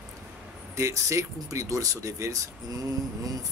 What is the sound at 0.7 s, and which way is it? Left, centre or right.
Speech, right.